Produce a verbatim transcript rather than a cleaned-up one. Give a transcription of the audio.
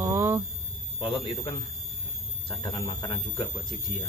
Oh. Pollen itu kan cadangan makanan juga buat si dia.